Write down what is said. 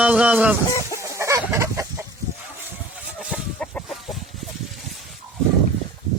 Gaz gaz gaz.